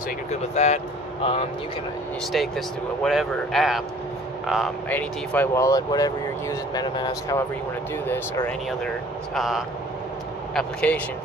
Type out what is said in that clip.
So you're good with that. You stake this through whatever app, any DeFi wallet, whatever you're using, MetaMask, however you want to do this, or any other application.